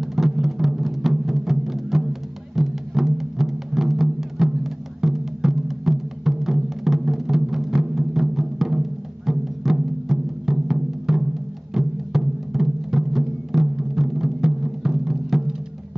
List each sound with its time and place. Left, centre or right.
0.0 s music: centre